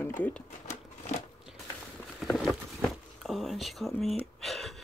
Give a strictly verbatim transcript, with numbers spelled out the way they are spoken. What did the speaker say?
Good. Oh, and she got me.